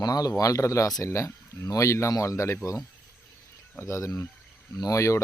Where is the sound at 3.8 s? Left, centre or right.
Left.